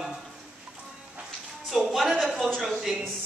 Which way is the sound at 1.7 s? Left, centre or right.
Centre.